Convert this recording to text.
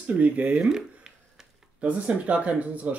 Mystery Game. Das ist nämlich gar keines unserer